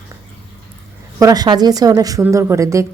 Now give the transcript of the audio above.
ওরা সাজিয়েছে অনেক সুন্দর করে।